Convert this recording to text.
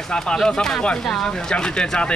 300了300块，将一块三块。